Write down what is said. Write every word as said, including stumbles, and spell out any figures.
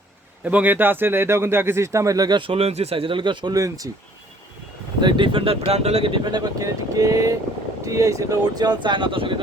এবং এটা আছে, এটাও কিন্তু একই সিস্টেম, এটা লাগে ষোলো ইঞ্চি সাইজ, এটা লাগে ষোলো ইঞ্চি। ডিফেন্ডার ব্র্যান্ড হলে ডিফেন্ডার বা কে কে টি এইচ, এটা অরিজিনাল চায়না দর্শক। এটা।